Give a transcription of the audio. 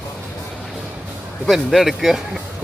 ഇപ്പൊ എന്താ എടുക്കുക?